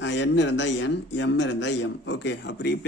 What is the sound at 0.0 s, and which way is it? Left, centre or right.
Speech, left.